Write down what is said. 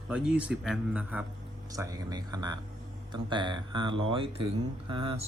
120 แอมป์นะครับ ใส่ในขนาดตั้งแต่ 500 ถึง